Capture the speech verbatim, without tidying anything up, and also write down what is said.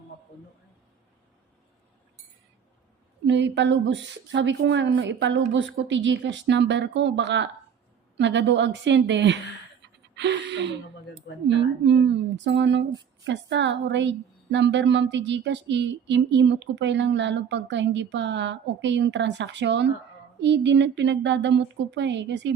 Mapuno ay. No ipalubos, sabi ko nga, no ipalubos ko ti GCash number ko, baka nagadu ag-send eh. Ang mga magagwantaan. Mm-mm. So ano, kasta, uray number ma'am ti GCash, i- im- imot ko pa lang lalo pagka hindi pa okay yung transaction. Oo. Eh, di na, pinagdadamot ko pa eh. Kasi.